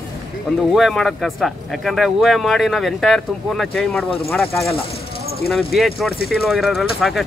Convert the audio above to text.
ಒಂದು ಊಹೆ ಮಾಡೋದು ಕಷ್ಟ. ಯಾಕಂದರೆ ಊಹೆ ಮಾಡಿ ನಾವು ಎಂಟೈರ್ ತುಮಕೂರನ್ನ ಚೇಂಜ್ ಮಾಡ್ಬೋದು, ಮಾಡೋಕ್ಕಾಗಲ್ಲ. ಈಗ ನಮಗೆ BH road ಸಿಟಿಲಿ ಹೋಗಿರೋದ್ರಲ್ಲಿ ಸಾಕಷ್ಟು.